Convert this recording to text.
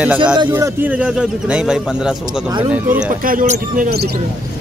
लगा जोड़ा 3000 का बिक रहा है। नहीं भाई 1500 का तो मैंने लिया। पक्का जोड़ा कितने का बिक रहा है?